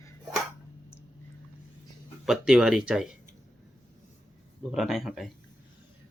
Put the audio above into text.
પત્તીવાળી ચાય. દોરા નહીં હકાય.